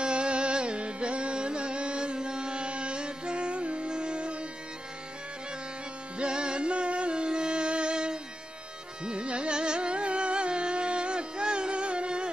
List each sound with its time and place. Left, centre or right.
0.0 s music: right
6.1 s music: right
9.0 s carnatic music: right